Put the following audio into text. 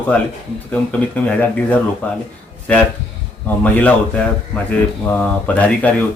आले, कमीत कमी 1000-1500 लोक आले. त्यात महिला होत्या, माझे पदाधिकारी होते.